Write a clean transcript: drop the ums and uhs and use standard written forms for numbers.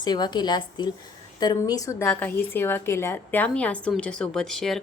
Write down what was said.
सेवा केल्या असतील. तर मी सुद्धा काही सेवा केल्या, त्या मी आज तुमच्यासोबत शेअर.